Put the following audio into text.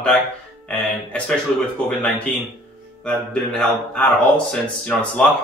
And especially with COVID-19, that didn't help at all, since, you know, it's a lot